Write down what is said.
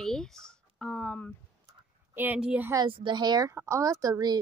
Face. And he has the hair. I'll have to